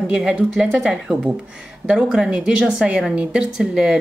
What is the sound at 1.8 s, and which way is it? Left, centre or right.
Speech, centre.